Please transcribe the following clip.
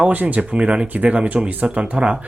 사오신 제품이라는 기대감이 좀 있었던 터라.